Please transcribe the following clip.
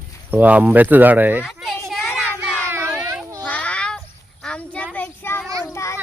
हो, आंब्याचं झाड आहे. हा आमच्यापेक्षा मोठा.